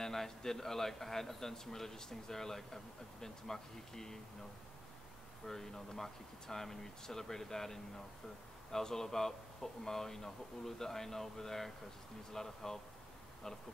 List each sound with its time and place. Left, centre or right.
0.0 s a man's voice: centre
5.5 s a man's voice: centre